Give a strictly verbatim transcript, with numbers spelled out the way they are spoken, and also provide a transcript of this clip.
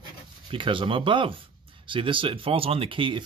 Because I'm above. See, this, it falls on the case.